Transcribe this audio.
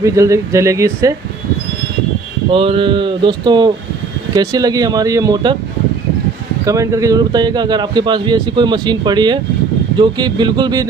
भी जल्दी जलेगी इससे। और दोस्तों कैसी लगी हमारी ये मोटर, कमेंट करके ज़रूर बताइएगा। अगर आपके पास भी ऐसी कोई मशीन पड़ी है जो कि बिल्कुल भी